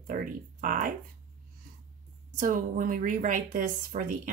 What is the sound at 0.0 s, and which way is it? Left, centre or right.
Speech, right.